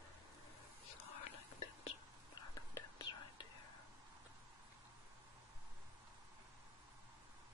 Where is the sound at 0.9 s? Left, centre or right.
Left.